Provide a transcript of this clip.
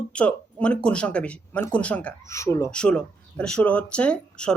উচ্চ মানে কোন সংখ্যা বেশি, মানে কোন সংখ্যা? 16। 16। তাহলে 16 হচ্ছে।